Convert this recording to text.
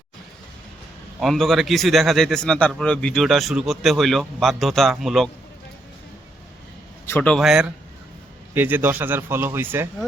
অন্ধকারে কিছুই দেখা যাইতেছে না, তারপরে ভিডিওটা শুরু করতে হইল বাধ্যতামূলক। ছোট ভাইয়ের পেজে 10,000 ফলো হইছে।